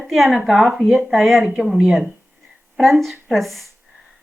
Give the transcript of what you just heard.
ஹெல்த்தியான காஃபியை தயாரிக்க முடியாது. French press.